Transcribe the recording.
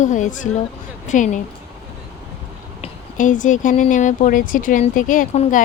হয়েছিল ট্রেনে। এই যে এখানে নেমে পড়েছি ট্রেন থেকে, এখন।